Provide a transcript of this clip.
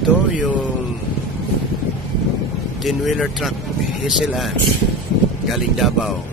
Ito yung 10-wheeler truck Hazel Ann galing Davao.